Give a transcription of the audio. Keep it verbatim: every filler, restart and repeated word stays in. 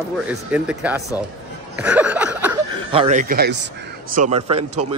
Traveler is in the castle. All right, guys. So my friend told me